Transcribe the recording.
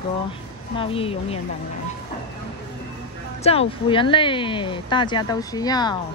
国贸易永远往来，造福人类，大家都需要。